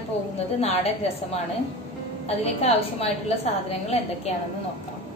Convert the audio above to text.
പോകുന്നത് നാടൻ രസമാണ്. അതിലേക്ക് ആവശ്യമായിട്ടുള്ള സാധനങ്ങൾ എന്തൊക്കെയാണെന്ന് നോക്കാം.